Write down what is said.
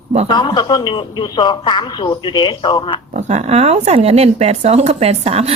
บอก สองมันก็ส้นอยู่สองสามสูตรอยู่เด้สองอ่ะ บอกค่ะ เอาสั่นก็เน้น82กับ83